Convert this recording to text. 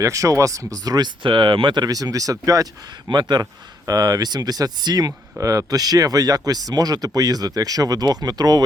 Якщо у вас зріст 1,85 м, 1,87 м, то ще ви якось зможете поїздити. Якщо ви двохметровий,